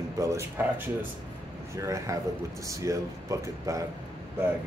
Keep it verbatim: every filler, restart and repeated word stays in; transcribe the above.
Embellished patches. Here I have it with the Ciel bucket bag, bag.